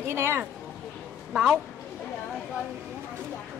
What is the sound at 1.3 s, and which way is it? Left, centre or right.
Speech, centre.